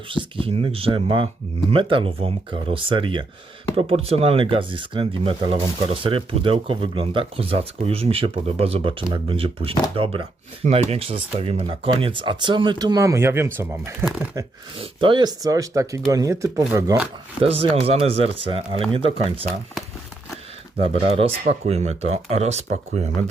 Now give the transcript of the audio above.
Wszystkich innych, że ma metalową karoserię. Proporcjonalny gaz i skręt i metalową karoserię. Pudełko wygląda kozacko, już mi się podoba, zobaczymy, jak będzie później. Dobra, największe zostawimy na koniec. A co my tu mamy? Ja wiem, co mamy. To jest coś takiego nietypowego, też związane z RC, ale nie do końca. Dobra, rozpakujmy to, rozpakujemy.